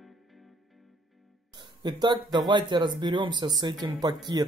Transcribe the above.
Итак, давайте разберемся с этим пакетом.